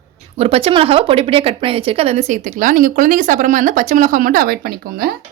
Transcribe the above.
ஒரு பச்சை மிளகாவை பொடி பொடியாக கட் பண்ணி வச்சிருக்கேன், அதை வந்து சேர்த்துக்கலாம். நீங்கள் குழந்தைங்க சாப்பிட்ற மாதிரி இருந்தால் பச்சை மிளகா மட்டும் அவாய்ட் பண்ணிக்கோங்க.